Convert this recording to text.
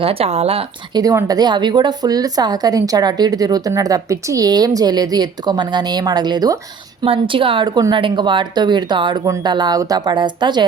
చాలా ఇది ఉంటుంది. అవి కూడా ఫుల్ సహకరించాడు, అటు ఇటు తిరుగుతున్నాడు తప్పించి ఏం చేయలేదు, ఎత్తుకోమని కానీ ఏం అడగలేదు. మంచిగా ఆడుకున్నాడు. ఇంకా వాడితో వీడితో ఆడుకుంటా లాగుతా పడేస్తా.